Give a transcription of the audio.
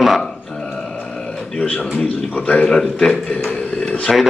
な利用者のニーズに応えられて、最大。